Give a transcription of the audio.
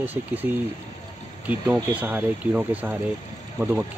जैसे किसी कीटों के सहारे, कीड़ों के सहारे, मधुमक्खी।